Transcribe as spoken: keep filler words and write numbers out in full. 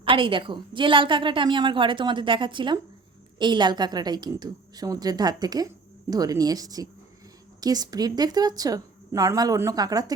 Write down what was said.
আর এই দেখো, যে লাল কাঁকড়াটা আমি আমার ঘরে তোমাদের দেখাচ্ছিলাম, এই লাল কাঁকড়াটাই কিন্তু সমুদ্রের ধার থেকে ধরে নিয়ে এসেছি। কি স্পিড দেখতে পাচ্ছ? নর্মাল অন্য কাঁকড়ার থেকে।